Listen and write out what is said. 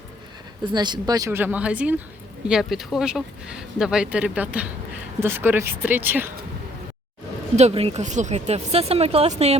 Значить, бачу вже магазин, я підходжу. Давайте, ребята, до скорих встреч. Добренько, слухайте, все саме класне я.